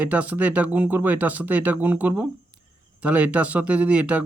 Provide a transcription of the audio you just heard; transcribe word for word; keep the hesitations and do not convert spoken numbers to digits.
এটার সাথে এটা গুণ করব, এটার সাথে এটা গুণ করব। তাহলে এটার সাথে যদি এটা।